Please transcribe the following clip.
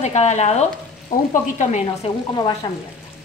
De cada lado o un poquito menos, según como vayan viendo.